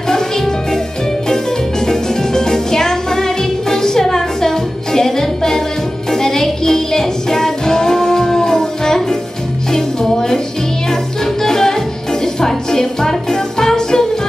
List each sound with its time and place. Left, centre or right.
0.1 s music: centre
1.9 s music: centre
11.4 s music: centre